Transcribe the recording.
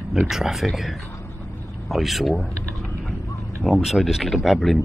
No traffic. Eyesore. Alongside this little babbling